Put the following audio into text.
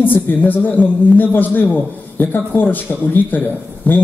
Принципі, неважливо, яка корочка у лікаря, ми.